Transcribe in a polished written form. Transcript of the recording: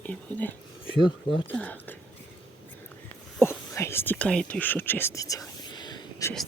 І буде. Все, хватить. Так. О, хай стікає той, що чиститься. Хай чиститься.